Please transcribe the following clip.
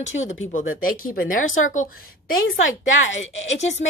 To, the people that they keep in their circle, things like that. It just